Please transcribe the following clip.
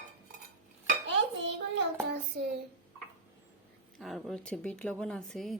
এই যে এগুলো আছে। আর হচ্ছে বিট লবণ আছে।